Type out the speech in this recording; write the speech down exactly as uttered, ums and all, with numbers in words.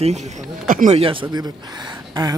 No, yes, I did it. And.